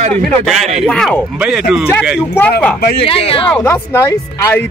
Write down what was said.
Gari. Wow. Mbaye tu gari. Jackie, uko hapa? Yeah. Wow, that's nice. I